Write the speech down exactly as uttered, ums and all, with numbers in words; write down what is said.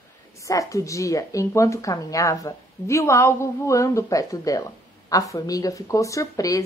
Certo dia, enquanto caminhava, viu algo voando perto dela. A formiga ficou surpresa.